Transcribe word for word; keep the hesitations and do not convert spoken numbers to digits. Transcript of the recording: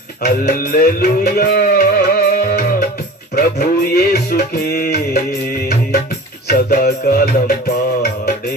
హల్లెలూయా, ప్రభు యేసుకే సదాకాలం పాడే.